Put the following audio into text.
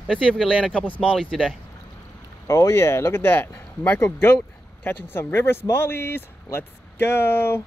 Let's see if we can land a couple smallies today. Oh yeah, look at that. Micro goat catching some river smallies. Let's go.